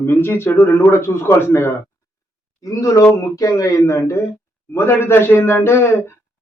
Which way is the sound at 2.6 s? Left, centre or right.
Left.